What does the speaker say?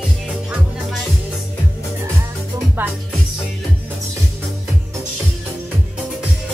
Ako naman, Zumba.